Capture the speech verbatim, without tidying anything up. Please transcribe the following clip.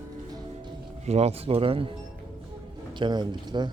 Ralph Lauren genellikle.